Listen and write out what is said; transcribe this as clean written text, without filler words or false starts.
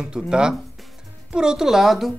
Tá? Por outro lado,